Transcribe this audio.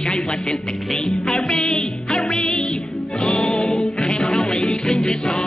I wasn't the clay. Hooray, hooray! Oh, can't a lady sing this song?